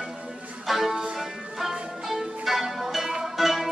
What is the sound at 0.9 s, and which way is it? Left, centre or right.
Music, centre.